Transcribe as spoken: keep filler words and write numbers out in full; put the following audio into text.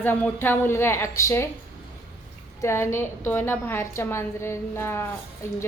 माझा मोठा मुलगा आहे अक्षय, त्याने तो आहे ना बाहेरच्या मांजरींना इंजेक्शन.